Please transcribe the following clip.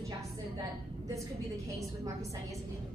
Suggested that this could be the case with Marcus Cennius.